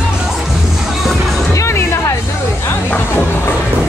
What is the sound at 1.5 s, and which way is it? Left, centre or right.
Music, left.